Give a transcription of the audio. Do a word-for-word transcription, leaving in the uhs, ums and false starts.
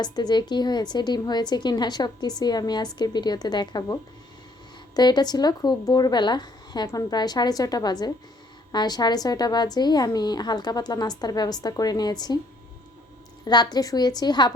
আস্তে যে কি হয়েছে, ডিম হয়েছে কি না, সব কিছুই আমি আজকের ভিডিওতে দেখাবো। তো এটা ছিল খুব ভোরবেলা, এখন প্রায় সাড়ে ছয়টা বাজে। আর সাড়ে ছয়টা বাজেই আমি হালকা পাতলা নাস্তার ব্যবস্থা করে নিয়েছি। রাত্রে শুয়েছি হাফ।